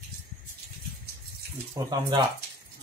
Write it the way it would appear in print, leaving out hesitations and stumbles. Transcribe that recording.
इसको समझा।